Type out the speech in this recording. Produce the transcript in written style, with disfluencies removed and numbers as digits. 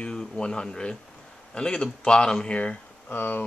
100. And look at the bottom here.